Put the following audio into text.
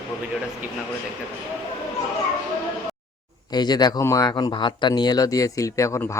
পুরো ভিডিওটা স্কিপ না করে দেখতে থাকো। এই যে দেখো মা এখন ভাতটা নিয়ে এলো, দিয়ে শিল্পী এখন।